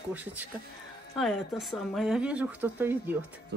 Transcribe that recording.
Кошечка. А это самое, я вижу, кто-то идет.